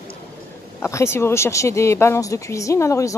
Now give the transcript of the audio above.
Après, si vous recherchez des balances de cuisine, alors ils